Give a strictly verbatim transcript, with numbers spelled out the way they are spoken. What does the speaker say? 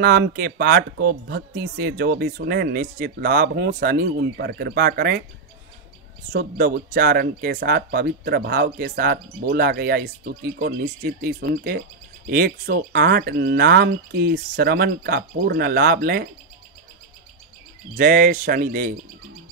नाम के पाठ को भक्ति से जो भी सुने निश्चित लाभ हो। शनि उन पर कृपा करें। शुद्ध उच्चारण के साथ, पवित्र भाव के साथ बोला गया स्तुति को निश्चित ही सुन के एक सौ आठ नाम की श्रवण का पूर्ण लाभ लें। जय शनिदेव।